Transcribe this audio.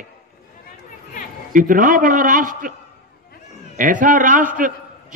इतना बड़ा राष्ट्र, ऐसा राष्ट्र।